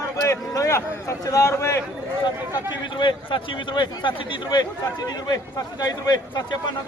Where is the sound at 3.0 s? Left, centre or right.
Left.